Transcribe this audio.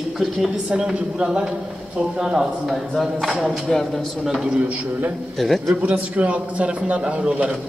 40-50 sene önce buralar toprağın altındaydı. Zaten siyah bir yerden sonra duruyor şöyle. Evet. Ve burası köy halkı tarafından ahır olarak